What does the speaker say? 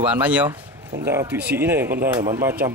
Bán bao nhiêu? Con dao Thụy Sĩ này, con dao này bán 300.